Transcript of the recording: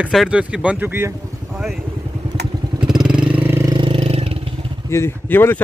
एक साइड तो इसकी बन चुकी है। ये जी, ये वाले।